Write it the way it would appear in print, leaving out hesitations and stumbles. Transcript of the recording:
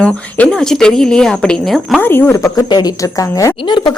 என்ன ஆச்சு தெரியலையே அப்படின்னு மாரியும் ஒரு பக்கம் தேடிட்டு இருக்காங்க. இன்னொரு பக்கம்.